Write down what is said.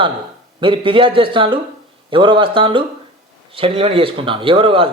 మీరు ఫిర్యాదు చేస్తున్నారు, ఎవరో వస్తాను సెటిల్మెంట్ చేసుకుంటాను, ఎవరో కాదు.